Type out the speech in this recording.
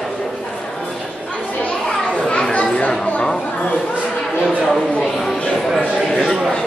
هنايا.